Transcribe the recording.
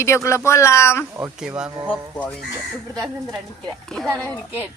வீடியோக்குள்ள போலாம். ஓகே, வாங்க போவீங்க. இப்படிதான் சந்திரா நிக்கிறேன். இதானே எனக்கு.